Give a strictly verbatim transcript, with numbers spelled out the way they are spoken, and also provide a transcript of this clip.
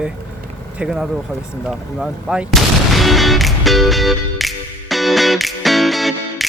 퇴근하도록 하겠습니다. 이만 바이.